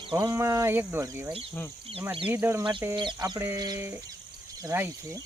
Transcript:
ઘઉંમાં એક દોડ કહેવાય. એમાં દ્વિદળ માટે આપણે રાઈ છે.